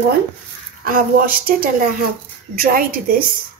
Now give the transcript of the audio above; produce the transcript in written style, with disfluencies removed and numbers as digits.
I have washed it and I have dried this.